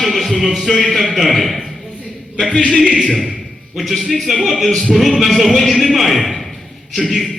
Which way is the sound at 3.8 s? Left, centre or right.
Centre.